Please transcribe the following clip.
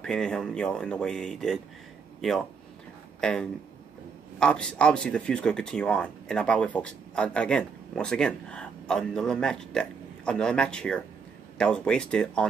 Pinning him, you know, in the way that he did, you know, and obviously the feud's going to continue on. And by the way, folks, once again, another match here that was wasted on.